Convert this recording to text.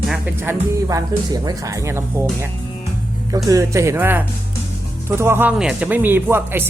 นะเป็นชั้นที่วางเครื่องเสียงไว้ขายไงลำโพงเงี้ย ก็คือจะเห็นว่า ทั่วๆห้องเนี่ยจะไม่มีพวกไอ